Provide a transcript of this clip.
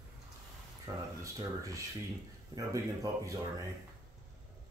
Try not to disturb her because she's feeding. Look how big them puppies are, man.